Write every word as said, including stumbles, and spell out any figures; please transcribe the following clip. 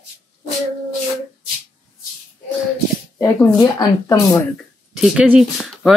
ایہہ ہوندی ہے انتم ورگ، ٹھیک ہے جی۔ اور۔